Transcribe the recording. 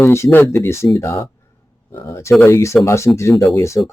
시나리오들이 있습니다. 제가 여기서 말씀드린다고 해서.